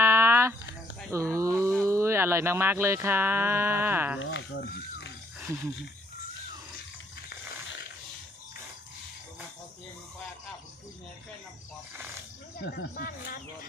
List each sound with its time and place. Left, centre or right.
0.0 s a sound: centre
1.8 s speech: centre
4.2 s speech: left
12.6 s speech: left